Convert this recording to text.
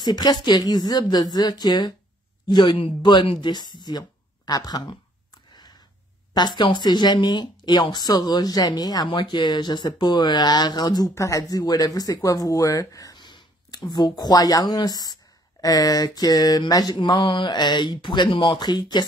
C'est presque risible de dire que il y a une bonne décision à prendre. Parce qu'on sait jamais et on saura jamais, à moins que, je sais pas, rendu au paradis ou whatever, c'est quoi vos croyances, que magiquement, il pourrait nous montrer qu'est-ce.